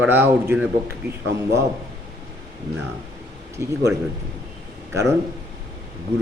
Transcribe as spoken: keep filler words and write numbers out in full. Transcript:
করা অর্জুনের পক্ষে কি সম্ভব? না, ঠিকই করেছে অর্জুন, কারণ। গুরু।